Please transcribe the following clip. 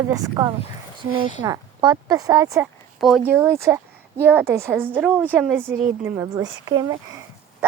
Обов'язково жміть на підписатися, поділитися, ділитися з друзями, з рідними, близькими.